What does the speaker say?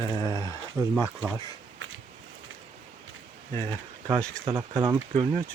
Irmak var. Karşı taraf karanlık görünüyor.